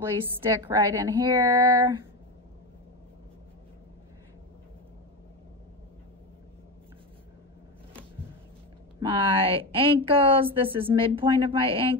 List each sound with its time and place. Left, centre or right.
0.0 s a woman's voice: centre
9.0 s a woman's voice: centre